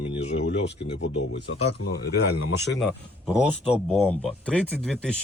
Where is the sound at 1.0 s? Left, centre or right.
Left.